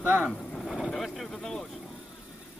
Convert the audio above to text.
Ставим. Давай с 3 до 1 лучше.